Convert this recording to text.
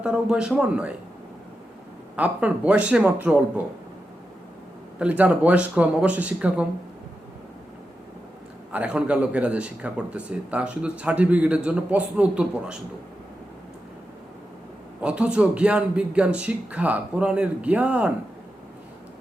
তারা উভয় সমান নয়। আপনার বয়সে মাত্র অল্প, তাহলে যার বয়স কম অবশ্যই শিক্ষা কম। আর এখনকার লোকেরা যে শিক্ষা করতেছে তা শুধু সার্টিফিকেটের জন্য প্রশ্ন উত্তর পড়া শুধু, অথচ জ্ঞান বিজ্ঞান শিক্ষা, কোরআনের জ্ঞান।